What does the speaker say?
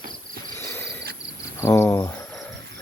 Oh.